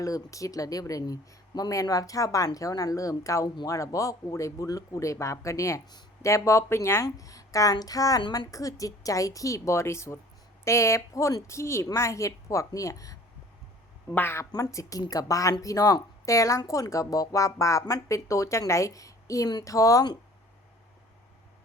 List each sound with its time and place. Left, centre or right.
0.0 s speech: left
7.0 s speech: left
14.1 s a woman's voice: left
14.5 s a woman's voice: left